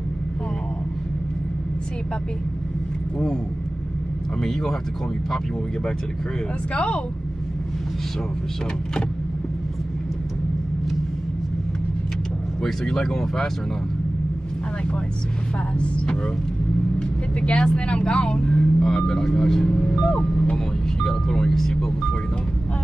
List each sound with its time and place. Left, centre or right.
4.4 s speech: centre
6.7 s speech: left
12.6 s speech: centre
17.4 s speech: left
18.8 s speech: centre